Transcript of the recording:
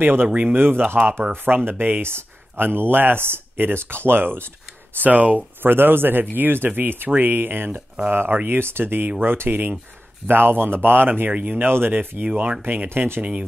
Be able to remove the hopper from the base unless it is closed. So for those that have used a V3 and are used to the rotating valve on the bottom here, you know that if you aren't paying attention and you